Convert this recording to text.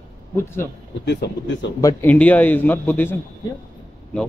Buddhism. Buddhism. But India is not Buddhism? Yeah. No.